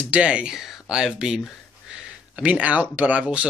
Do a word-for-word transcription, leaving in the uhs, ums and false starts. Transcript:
Today, I have been, I've been out, but I've also